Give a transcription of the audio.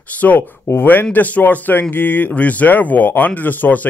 So when the Svartsengi reservoir, under the Svartsengi